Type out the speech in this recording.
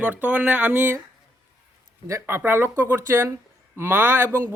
বর্তমানে আমি আপনারা লক্ষ্য করছেন মা এবং।